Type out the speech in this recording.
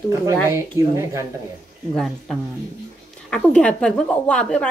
Turu lagi. Irungnya ganteng ya? Ganteng. Aku gabang kok apik.